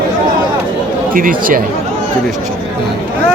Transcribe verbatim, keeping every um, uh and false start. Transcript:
তিরিশ চাই। তিরিশ চাই।